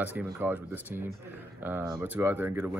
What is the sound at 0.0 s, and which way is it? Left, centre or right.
Speech, centre.